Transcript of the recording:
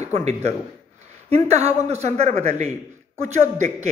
ಕೊಂಡಿದ್ದರು. ಇಂತಹ ಒಂದು ಸಂದರ್ಭದಲ್ಲಿ ಕುಚೋದ್ಯಕ್ಕೆ.